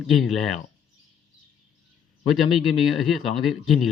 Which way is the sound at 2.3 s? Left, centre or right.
Centre.